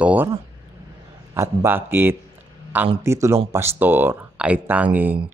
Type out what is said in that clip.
At bakit ang titulong pastor ay tanging